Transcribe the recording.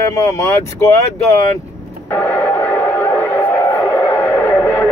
Mod Squad gone.